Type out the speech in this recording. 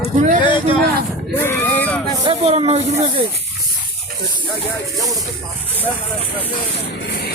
ए पोरांनो, इकडून ये.